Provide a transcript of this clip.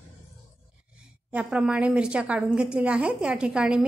याप्रमाणे मिरच्या काढून घेतलेल्या आहेत. या ठिकाणी मी.